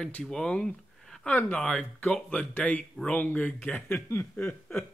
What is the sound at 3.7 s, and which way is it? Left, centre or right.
Speech, left.